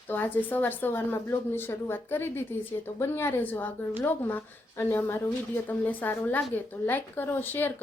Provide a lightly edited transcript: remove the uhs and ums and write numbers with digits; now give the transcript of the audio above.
તો આજે સવાર સવારમાં બ્લોગની શરૂઆત કરી દીધી છે, તો બન્યા રહેજો આગળ બ્લોગમાં. અને અમારો વિડીયો તમને સારો લાગે તો લાઈક કરો, શેર.